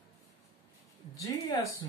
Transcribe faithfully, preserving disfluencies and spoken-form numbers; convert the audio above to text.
G S.